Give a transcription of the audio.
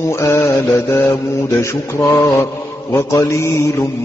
آل داود شكرا وقليل.